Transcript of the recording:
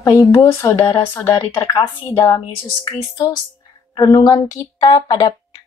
Bapak Ibu, Saudara-saudari terkasih dalam Yesus Kristus, renungan kita pada